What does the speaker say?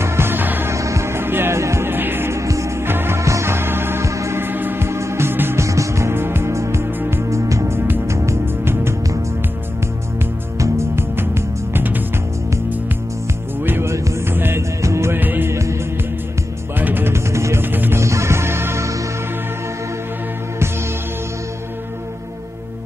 We were sent away by the sea.